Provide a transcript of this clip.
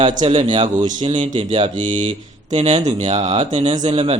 အချက်အလက်များကို ရှင်းလင်းတင်ပြပြီး သင်တန်းသူများအား သင်တန်းဆင်းလက်မှတ်